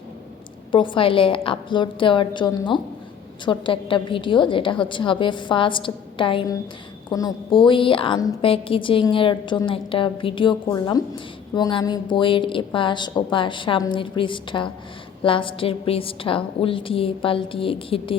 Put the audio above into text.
প্রোফাইলে আপলোড দেওয়ার জন্য ছোট্ট একটা ভিডিও, যেটা হচ্ছে হবে ফার্স্ট টাইম কোনো বই আনপ্যাকেজিংয়ের জন্য একটা ভিডিও করলাম। এবং আমি বইয়ের এপাশ ওপাশ, সামনের পৃষ্ঠা, লাস্টের পৃষ্ঠা উল্টিয়ে পাল্টিয়ে ঘেটে।